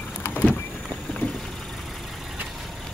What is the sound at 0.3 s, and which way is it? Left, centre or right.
Vehicle, left.